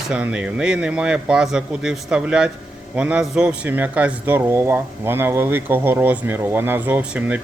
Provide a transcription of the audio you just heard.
На неї. В неї немає паза, куди вставлять. Вона зовсім якась здорова, вона великого розміру, вона зовсім не